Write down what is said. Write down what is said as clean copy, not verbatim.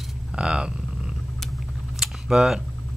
But